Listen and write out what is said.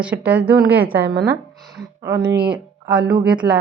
शिट्ट्याच देऊन घ्यायचा आहे म्हणा. आणि आलू घेतला.